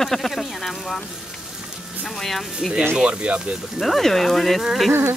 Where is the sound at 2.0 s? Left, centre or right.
Centre.